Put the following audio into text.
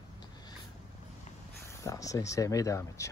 Tamam, seni sevmeye devam edeceğim.